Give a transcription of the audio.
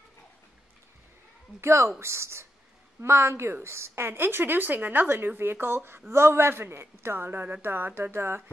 Ghost, Mongoose, and introducing another new vehicle, the Revenant. Da da da da da da.